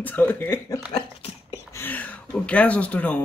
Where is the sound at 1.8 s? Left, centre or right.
Left.